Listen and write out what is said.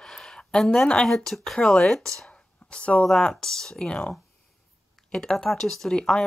And then I had to curl it so that, you know, it attaches to the eye.